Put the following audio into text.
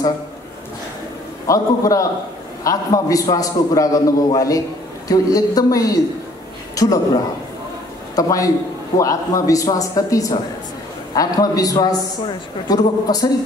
अर्को कुरा आत्मविश्वासको कुरा गर्नुभयो उहाँले, त्यो एकदमै ठुलो कुरा हो। तपाईँको आत्मविश्वास कति छ, आत्मविश्वास पूर्वक कसरी।